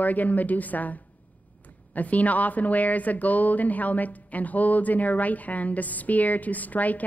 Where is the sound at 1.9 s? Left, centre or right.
Left.